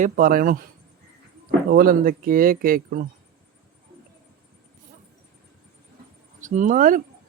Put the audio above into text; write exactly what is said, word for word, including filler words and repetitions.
പറയണു, ഓലെന്തൊക്കെയേ കേൾക്കണു. എന്നാലും.